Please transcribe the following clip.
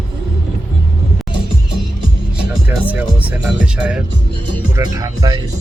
সাথে আছে হোসেন আলী সাহেব। পুরো ঠান্ডায়।